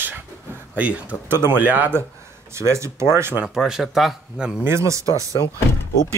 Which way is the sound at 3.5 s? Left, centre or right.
Centre.